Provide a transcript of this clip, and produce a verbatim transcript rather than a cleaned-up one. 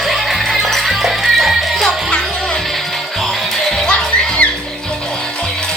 หลบทางให้มัน